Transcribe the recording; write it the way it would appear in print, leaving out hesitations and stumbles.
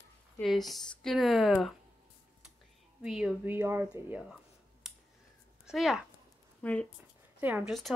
It's gonna be a VR video. So yeah, I'm just telling.